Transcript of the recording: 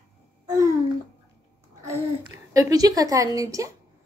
Öpücük at anneciğim.